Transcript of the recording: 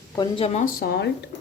கொஞ்சமாக சால்ட்.